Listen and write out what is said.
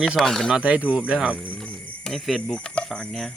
มีซองเป็นน็อตไทยทูบด้วยครับ ใน Facebook ฝากเนี่ย